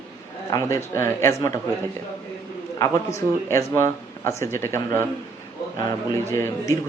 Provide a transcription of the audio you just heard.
আমাদের অ্যাজমাটা হয়ে থাকে। আবার কিছু অ্যাজমা আছে যেটাকে আমরা বলি যে দীর্ঘ।